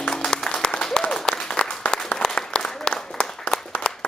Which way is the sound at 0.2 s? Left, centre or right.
Left.